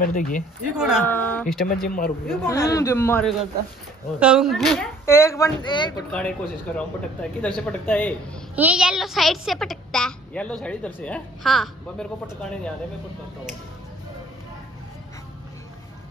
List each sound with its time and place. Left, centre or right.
0.0 s a man's voice: left
0.7 s a child's voice: centre
1.8 s a man's voice: left
2.4 s speech: centre
6.1 s a child's voice: centre
8.5 s a child's voice: centre